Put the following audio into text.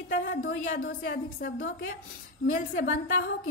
तरह दो या दो से अधिक शब्दों के मेल से बनता हो।